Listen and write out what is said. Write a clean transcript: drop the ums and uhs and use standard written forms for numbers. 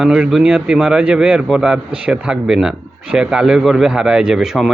মানুষ দুনিয়াতে মারা যাবে, এরপর আর সে থাকবে না, সে কালের গর্ভে হারায় যাবে, সময়।